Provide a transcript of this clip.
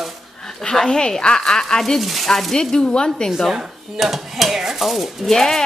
Hey, I did do one thing though. No, hair. Oh yeah.